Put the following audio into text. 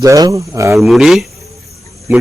দাও আর মুড়ি।